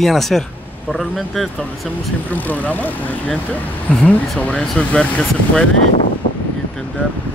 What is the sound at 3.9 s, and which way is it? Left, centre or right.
Speech, left.